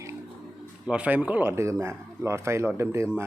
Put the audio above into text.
หลอดไฟมันก็หลอดเดิมนะหลอดไฟหลอดเดิมๆมา